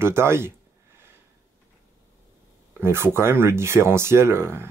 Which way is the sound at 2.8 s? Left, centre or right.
Right.